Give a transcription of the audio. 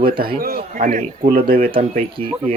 आहे आणि कुलदैवतांपैकी एक.